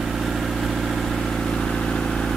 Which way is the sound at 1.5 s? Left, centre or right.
Centre.